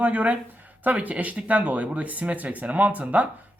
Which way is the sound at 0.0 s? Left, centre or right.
Right.